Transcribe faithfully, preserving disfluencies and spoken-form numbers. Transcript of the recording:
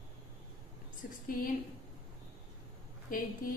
sixteen, eighteen.